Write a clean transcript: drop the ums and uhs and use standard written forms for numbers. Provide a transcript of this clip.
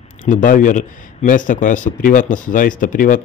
Dubaju, jer mesta koja su privatna su zaista privatna.